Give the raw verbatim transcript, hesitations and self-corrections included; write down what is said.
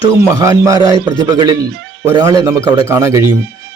ഏറ്റവും മഹാന്മാരായ പ്രതിഭകളിൽ ഒരാളെ നമുക്കവിടെ കാണാൻ കഴിയും.